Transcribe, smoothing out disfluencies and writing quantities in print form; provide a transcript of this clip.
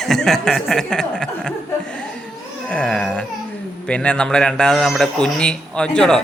പിന്നെ നമ്മുടെ രണ്ടാമത് നമ്മുടെ കുഞ്ഞി ഒച്ചോടോ.